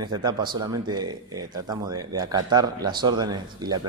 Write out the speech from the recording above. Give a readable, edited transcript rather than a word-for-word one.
En esta etapa solamente tratamos de acatar las órdenes y la